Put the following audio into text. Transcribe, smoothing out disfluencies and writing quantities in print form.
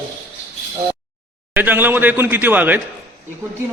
या जंगलामध्ये एकूण किती वाघ आहेत? एकूण तीन.